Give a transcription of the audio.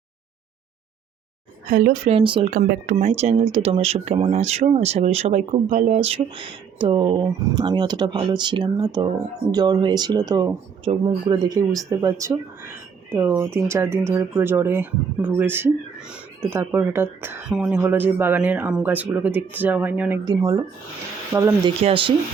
Hello friends, welcome back to my channel. তো তোমরা সব কেমন আছো? আশা করি সবাই খুব ভালো আছো। তো আমি অতটা ভালো ছিলাম না, তো জ্বর হয়েছিল, তো চোখ মুখগুলো দেখেই বুঝতে পারছো। তো 3-4 দিন ধরে পুরো জ্বরে ভুগেছি। তো তারপর হঠাৎ মনে হলো যে বাগানের আম গাছগুলোকে দেখতে যাওয়া হয়নি, অনেক দিন হলো, ভাবলাম দেখে আসি।